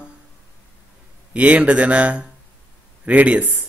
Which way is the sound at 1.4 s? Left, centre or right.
Right.